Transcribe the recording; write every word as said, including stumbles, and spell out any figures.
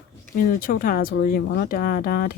မင်းတို့ချုပ်ထားတာဆိုလို့ရှိရင်ပေါ့နော်ဒါဒါ။